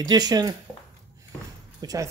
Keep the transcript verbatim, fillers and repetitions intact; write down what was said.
Edition, which I